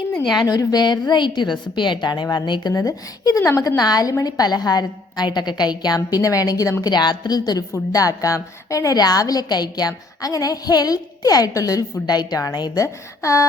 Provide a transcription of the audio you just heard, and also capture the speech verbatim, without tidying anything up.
ഇന്ന് ഞാൻ ഒരു വെറൈറ്റി റെസിപ്പി ആയിട്ടാണ് വന്നേക്കുന്നത്. ഇത് നമുക്ക് നാല് മണി പലഹാരം ആയിട്ടൊക്കെ കഴിക്കാം. പിന്നെ വേണമെങ്കിൽ നമുക്ക് രാത്രിയിലത്തെ ഒരു ഫുഡാക്കാം, വേണേൽ രാവിലെ കഴിക്കാം. അങ്ങനെ ഹെൽത്തി ആയിട്ടുള്ളൊരു ഫുഡ് ഐറ്റമാണ് ഇത്.